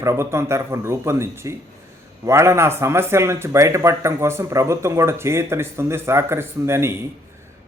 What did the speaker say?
ప్రభుత్వం తరఫున రూపొందించి వాళ్ళని ఆ సమస్యల నుంచి బయటపడటం కోసం ప్రభుత్వం కూడా చేయూతనిస్తుంది, సహకరిస్తుంది అని.